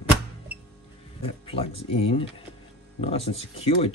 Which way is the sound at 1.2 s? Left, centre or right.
Centre.